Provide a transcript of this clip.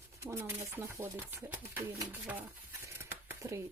Вона у нас знаходиться 1, 2, 3.